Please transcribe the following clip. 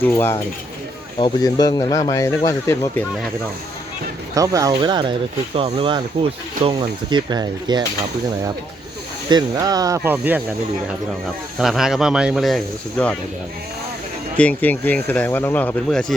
ดูว่า เอาไปยืนเบิ่งกันมาใหม่นึกว่าจะเต้นบ่เป็นนะครับพี่น้อง เขาไปเอาเวลาใดไปฝึกซ้อมหรือว่าครูส่งกันสคริปต์ไปให้แกะบ่ครับหรือจังไดครับ เต้นพร้อมเพรียงกันอีหลีนะครับพี่น้องครับ ขนาดหากันมาใหม่มื้อแรกสุดยอดเลยนะครับ เก่งเก่งเก่งแสดงว่าน้องๆเขาเป็นมืออาชีพ